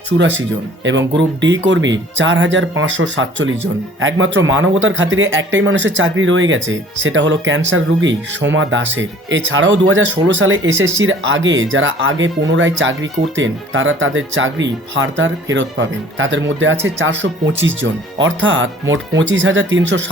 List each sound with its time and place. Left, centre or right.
0.2 s a man's voice: right